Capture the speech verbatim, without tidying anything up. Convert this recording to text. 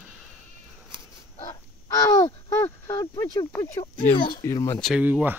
Ah, ah, ah, el pecho, el pecho. Y el, y el manchego igual.